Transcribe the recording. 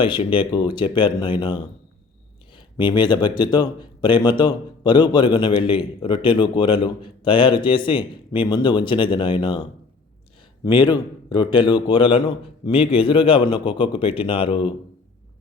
షిండేకు చెప్పారు నాయన. మీ మీద భక్తితో ప్రేమతో పరుగు పరుగున వెళ్ళి రొట్టెలు కూరలు తయారు చేసి మీ ముందు ఉంచినది నాయన. మీరు రొట్టెలు కూరలను మీకు ఎదురుగా ఉన్న కుక్కకు పెట్టినారు.